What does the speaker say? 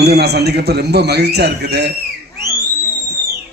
வந்து நான் சந்திக்கிறப்ப ரொம்ப மகிழ்ச்சியா இருக்குது.